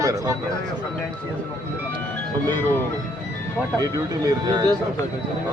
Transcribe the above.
So మీరు మీ duty మీరు చేయండి సార్.